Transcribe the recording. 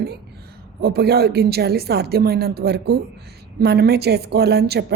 ఉపయోగించాలి, సాధ్యమైనంత వరకు మనమే చేసుకోవాలని చెప్పాడు.